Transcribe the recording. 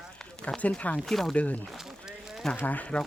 กับเส้นทางที่เราเดิน นะคะเรา